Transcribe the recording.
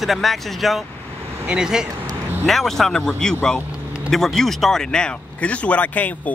To the Max's jump, and it's hitting. Now it's time to review, bro. The review started now, because this is what I came for.